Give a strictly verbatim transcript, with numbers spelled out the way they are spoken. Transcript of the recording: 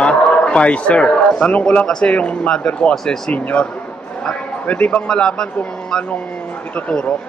Pfizer. Tanong ko lang kasi yung mother ko kasi senior. At pwede bang malaman kung anong ituturok?